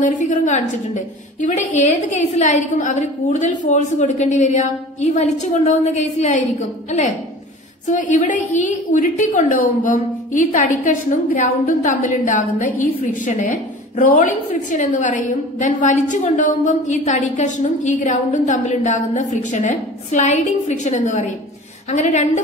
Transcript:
ഒരു ഫിഗറും കാണിച്ചിട്ടുണ്ട്. ഇവിടെ ഏത് കേസിലായിരിക്കും അവർ കൂടുതൽ ഫോഴ്സ് കൊടുക്കേണ്ടി വരിക? ഈ വലിച്ചു കൊണ്ടുപോകുന്ന കേസിലായിരിക്കും, അല്ലെ? സോ ഇവിടെ ഈ ഉരുട്ടി കൊണ്ടുപോകുമ്പം ഈ തടിക്കഷ്ണും ഗ്രൗണ്ടും തമ്മിലുണ്ടാകുന്ന ഈ ഫ്രിക്ഷനെ റോളിംഗ് ഫ്രിക്ഷൻ എന്ന് പറയും. Then വലിച്ചു കൊണ്ടുപോകുമ്പം ഈ തടിക്കഷ്ണും ഈ ഗ്രൗണ്ടും തമ്മിലുണ്ടാകുന്ന ഫ്രിക്ഷനെ സ്ലൈഡിംഗ് ഫ്രിക്ഷൻ എന്ന് പറയും. അങ്ങനെ രണ്ട്